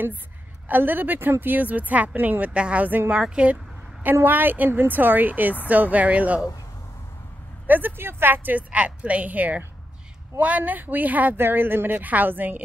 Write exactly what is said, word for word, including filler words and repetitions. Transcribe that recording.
A little bit confused what's happening with the housing market and why inventory is so very low. There's a few factors at play here. One, we have very limited housing.